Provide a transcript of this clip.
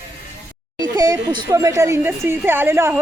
इथे पुष्प metal industry इथे आलेलो आहोत.